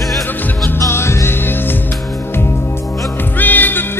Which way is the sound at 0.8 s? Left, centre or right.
Left.